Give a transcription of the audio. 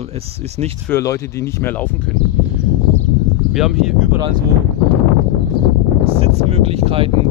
Es ist nichts für Leute, die nicht mehr laufen können. Wir haben hier überall so Sitzmöglichkeiten.